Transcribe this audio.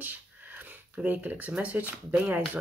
Wekelijkse message. Ben jij